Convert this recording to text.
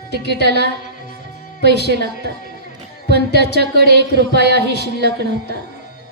तिकिटाला पैसे लागतात, पण त्याच्याकडे एक रुपयाही शिल्लक नव्हता.